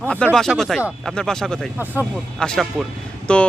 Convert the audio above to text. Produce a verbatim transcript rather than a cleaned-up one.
আপনার বাসা কোথায়? আপনার বাসা কোথায়? আশরাফপুর। আশরাফপুর। তো।